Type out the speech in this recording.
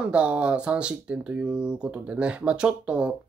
打3失点ということでね、まあ、ちょっと、